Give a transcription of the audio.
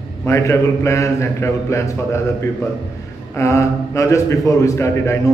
My travel plans and travel plans for the other people. Now just before we started, I know